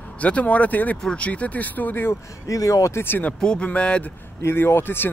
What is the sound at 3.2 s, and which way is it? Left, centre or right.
Speech, left.